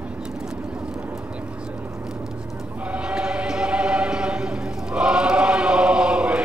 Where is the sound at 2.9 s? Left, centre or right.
Centre.